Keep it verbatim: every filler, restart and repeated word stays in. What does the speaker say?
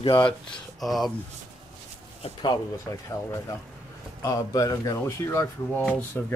Got, um, I probably look like hell right now, uh, but I've got all the sheetrock for the walls. I've got